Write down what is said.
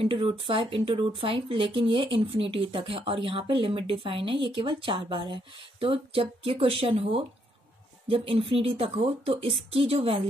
into root 5 into root 5, लेकिन ये infinity तक है और यहाँ पे लिमिट डिफाइन है, ये केवल 4 बार है। तो जब ये क्वेश्चन हो, जब इन्फिनिटी तक हो, तो इसकी जो